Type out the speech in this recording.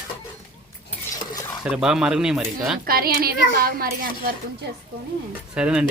సరే, బాగా మరగని మరి ఇంకా. కర్రీ అనేది బాగా మరిగేంత వరకు ఉంచేసుకొని. సరేనండి.